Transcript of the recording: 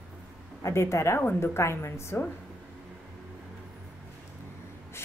ಅದೇ ಥರ ಒಂದು ಕಾಯಿಮೆಣಸು.